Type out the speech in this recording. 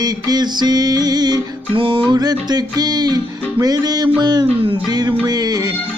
किसी मूरत की मेरे मंदिर में।